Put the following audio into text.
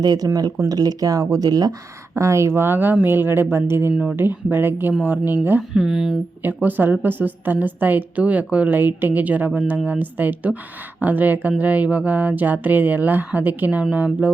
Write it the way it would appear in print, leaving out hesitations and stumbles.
ಇದ್ರ ಮೇಲೆ ಕುಂದ್ರಲಿಕ್ಕೆ ಆಗೋದಿಲ್ಲ. ಇವಾಗ ಮೇಲ್ಗಡೆ ಬಂದಿದ್ದೀನಿ ನೋಡಿ. ಬೆಳಗ್ಗೆ ಮಾರ್ನಿಂಗ್ ಯಾಕೋ ಸ್ವಲ್ಪ ಸುಸ್ತು ಅನ್ನಿಸ್ತಾ ಇತ್ತು, ಯಾಕೋ ಲೈಟ್ ಹಂಗೆ ಜ್ವರ ಬಂದಂಗೆ ಅನ್ನಿಸ್ತಾ ಇತ್ತು. ಆದರೆ ಯಾಕಂದರೆ ಇವಾಗ ಜಾತ್ರೆ ಇದೆಯಲ್ಲ, ಅದಕ್ಕೆ ನಾನು.